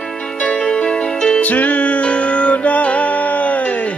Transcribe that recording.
Tonight.